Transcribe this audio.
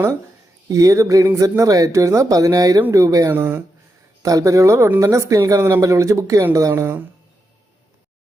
ഈ ഒരു ബ്രീഡിംഗ് സെറ്റിന് റേറ്റ് വരുന്നത് 10,000 രൂപയാണ്. താല്പര്യമുള്ളവർ ഉടൻ തന്നെ സ്ക്രീനിൽ കാണുന്ന നമ്പറിൽ വിളിച്ച് ബുക്ക് ചെയ്യേണ്ടതാണ്.